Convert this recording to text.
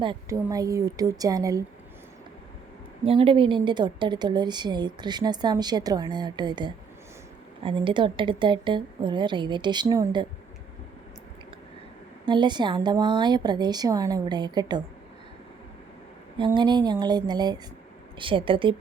Back to my YouTube channel. ഞങ്ങളുടെ വീടിന്റെ തൊട്ടടുത്തുള്ളൊരു കൃഷ്ണസ്വാമി ക്ഷേത്രമാണ് കേട്ടോ ഇത്. അതിന്റെ തൊട്ടടുത്തായിട്ട് ഒരു റെയിൽവേ സ്റ്റേഷനും ഉണ്ട്. നല്ല ശാന്തമായ പ്രദേശമാണ് ഇവിടെ കേട്ടോ. അങ്ങനെ ഞങ്ങൾ ഇന്നലെ ക്ഷേത്രത്തിൽ.